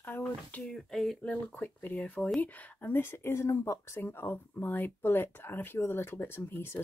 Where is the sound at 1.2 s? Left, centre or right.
Left.